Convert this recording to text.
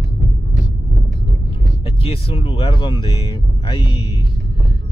Aquí es un lugar donde hay